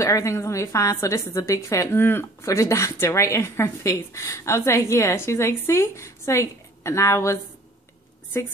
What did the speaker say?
Everything's gonna be fine. So this is a big fat for the doctor right in her face. I was like, yeah. She's like, see? It's like, and I was 6